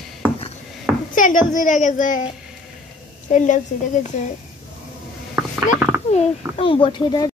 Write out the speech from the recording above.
Sandal ছিঁড়ে গেছে, sandal ছিঁড়ে গেছে। বটি।